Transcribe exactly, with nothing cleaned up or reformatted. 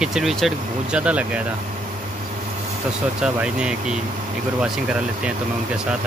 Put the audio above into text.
कीचड़ विचड़ बहुत ज़्यादा लग गया था, तो सोचा भाई ने कि एक बार वॉशिंग करा लेते हैं, तो मैं उनके साथ।